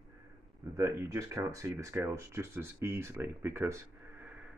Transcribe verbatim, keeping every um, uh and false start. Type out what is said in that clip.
that you just can't see the scales just as easily because